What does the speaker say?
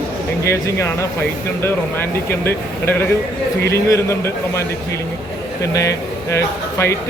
Engaging ആണ്. Fight ഉണ്ട്, romantic ഉണ്ട്, ഇടയ്ക്കിടയ്ക്ക് ഫീലിംഗ് വരുന്നുണ്ട്, റൊമാൻറ്റിക് ഫീലിംഗ്. പിന്നെ ഫൈറ്റ്.